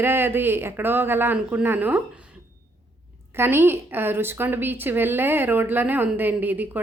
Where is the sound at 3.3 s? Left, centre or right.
Right.